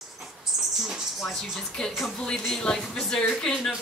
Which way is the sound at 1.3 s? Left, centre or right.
Centre.